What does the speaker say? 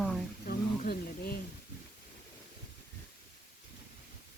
2 โมงครึ่งแล้วเด้